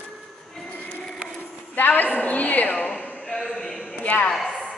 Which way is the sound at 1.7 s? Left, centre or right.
Left.